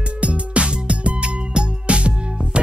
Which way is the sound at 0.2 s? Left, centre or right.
Right.